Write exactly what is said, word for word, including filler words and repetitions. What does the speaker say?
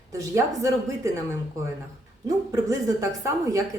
Тож як заробити на мемкоїнах? Ну, приблизно так само, як і